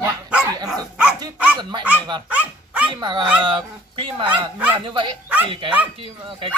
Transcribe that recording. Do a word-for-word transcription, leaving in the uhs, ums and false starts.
Thì em sẽ chít dần mạnh này vào. Khi mà khi mà làm như vậy thì cái khi cái.